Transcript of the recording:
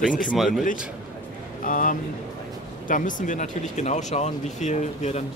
Winke mal mit. Da müssen wir natürlich genau schauen, wie viel wir dann